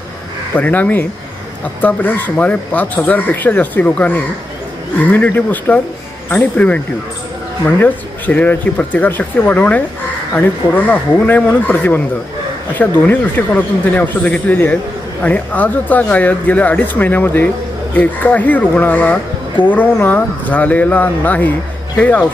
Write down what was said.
परिणामी आत्तापर्यंत सुमारे 5000पेक्षा जास्ती लोकांनी इम्युनिटी बूस्टर आणि प्रिव्हेंटिव्ह म्हणजेच शरीराची प्रतिकारशक्ती वाढवणे आणि कोरोना होऊ नये म्हणून प्रतिबंध अशा दोन्ही दृष्टिकोनातून त्यांनी औषधं घेतलेली आहेत. आणि आजतागायत गेल्या 2.5 महिन्यामध्ये एकाही रुग्णाला कोरोना झालेला नाही. हे या.